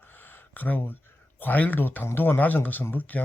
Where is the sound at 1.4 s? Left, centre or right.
Left.